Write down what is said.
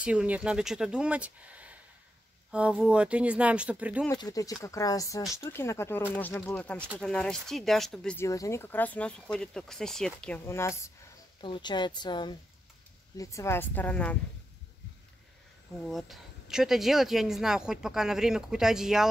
Сил нет, надо что-то думать. Вот, и не знаем, что придумать. Вот эти как раз штуки, на которые можно было там что-то нарастить, да, чтобы сделать. Они как раз у нас уходят к соседке. У нас, получается, лицевая сторона. Вот. Что-то делать, я не знаю, хоть пока на время какое-то одеяло.